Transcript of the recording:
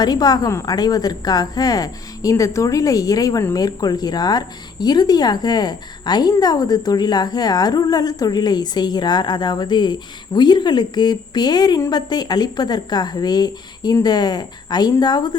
பரிபாகம் அடைவதற்காக இந்த தொழிலை இறைவன் மேற்கொள்கிறார். இறுதியாக ஐந்தாவது தொழிலாக அருளல் தொழிலை செய்கிறார். அதாவது உயிர்களுக்கு பேரின்பத்தை அளிப்பதற்காகவே இந்த ஐந்தாவது